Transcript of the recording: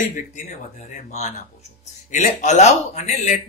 વ્યક્તિને વધારે માન આપો છો. એટલે અલાઉ અને લેટ.